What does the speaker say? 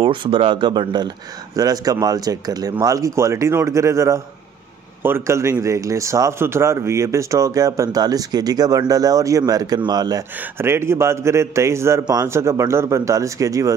Sports bra का bundle, ज़रा इसका माल चेक कर लें, माल की क्वालिटी नोट करें ज़रा और कलरिंग देख लें। साफ़ सुथरा और VIP stock है। 45 kg का बंडल है और ये अमेरिकन माल है। रेट की बात करें 23,500 का बंडल और 45 kg।